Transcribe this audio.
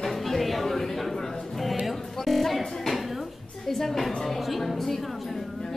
Es algo. ¿Sí? Sí. No sé.